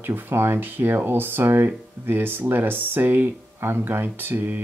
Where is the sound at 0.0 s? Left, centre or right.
Right.